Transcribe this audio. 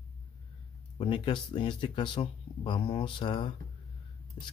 Bueno, en este caso vamos a